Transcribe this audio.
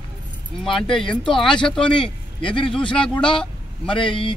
అంటే ఎంతో ఆశతోని ఎదురు చూసినా కూడా మరి ఈ